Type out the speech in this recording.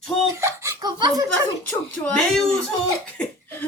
촉, 겉바속촉 좋아. 매우 속.